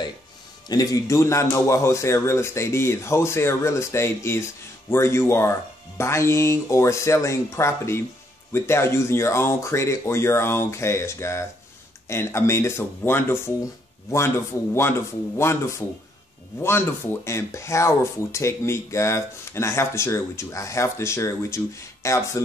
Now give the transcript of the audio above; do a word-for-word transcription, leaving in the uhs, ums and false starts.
And if you do not know what wholesale real estate is, wholesale real estate is where you are buying or selling property without using your own credit or your own cash, guys. And I mean, it's a wonderful, wonderful, wonderful, wonderful, wonderful and powerful technique, guys. And I have to share it with you. I have to share it with you. Absolutely.